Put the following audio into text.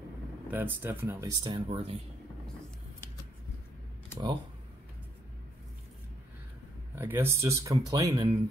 That's definitely stand worthy. Well, I guess just complain and